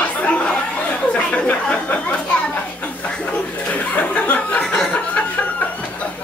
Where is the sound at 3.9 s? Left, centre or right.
Left.